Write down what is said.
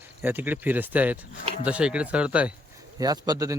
या तिकडे फिरस्ते आहेत. जशा इकडे चढताय याच पद्धतीने.